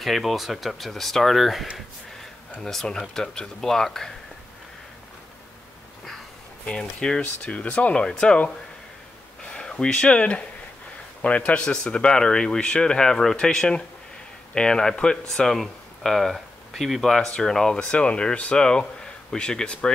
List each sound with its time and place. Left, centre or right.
0.0 s speech: centre
2.5 s speech: centre
6.6 s speech: centre
9.5 s speech: centre